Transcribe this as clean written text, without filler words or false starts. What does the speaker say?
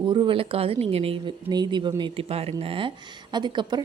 ஒரு விளக்காவது நீங்கள் நெய் தீபம் ஏற்றி பாருங்கள். அதுக்கப்புறம்.